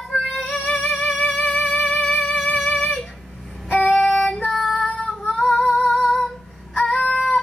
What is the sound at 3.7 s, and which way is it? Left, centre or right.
Child singing, left.